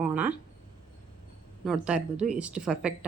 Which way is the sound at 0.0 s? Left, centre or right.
Centre.